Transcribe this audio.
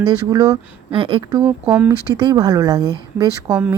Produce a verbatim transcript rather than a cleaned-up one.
সন্দেশগুলো একটু কম মিষ্টিতেই ভালো লাগে, বেশ কম।